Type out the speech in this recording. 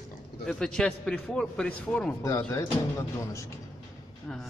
Это часть пресс-формы? Да, это именно донышки. Ага.